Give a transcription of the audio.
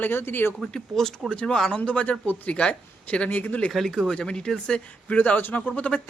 কিন্তু তিনি এরকম একটি পোস্ট করেছেন এবং আনন্দবাজার পত্রিকায় সেটা নিয়ে কিন্তু লেখালেখি হয়েছে। আমি ডিটেলসে ভিডিওতে আলোচনা করবো। তবে।